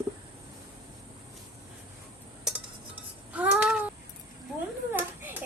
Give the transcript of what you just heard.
বন্ধুরা।